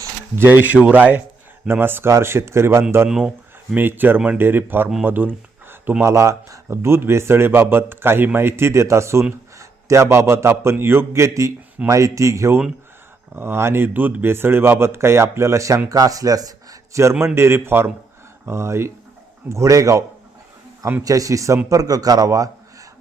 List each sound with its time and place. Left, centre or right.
0.3 s speech: right
3.8 s speech: right
6.0 s speech: right
13.3 s speech: right
15.9 s speech: right
17.0 s speech: right
21.7 s a man's voice: right